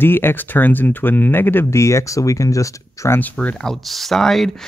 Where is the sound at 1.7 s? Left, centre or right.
Left.